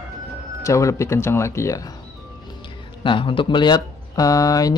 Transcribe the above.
Jauh lebih kencang lagi ya. Nah, untuk melihat ini.